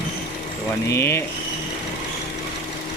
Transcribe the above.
ตัวนี้